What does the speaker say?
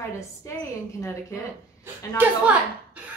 To stay in Connecticut and not Guess what?